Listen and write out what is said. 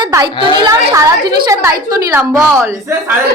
দায়িত্ব নিলাম, সারা জিনিসের দায়িত্ব নিলাম, বল। কিসের?